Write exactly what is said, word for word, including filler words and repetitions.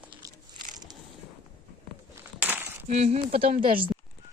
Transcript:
Угу, потім де ж.